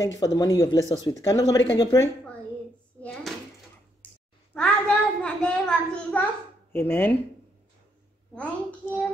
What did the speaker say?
Thank you for the money you have blessed us with. Can you pray? For you, yeah. Father, in the name of Jesus. Amen. Thank you.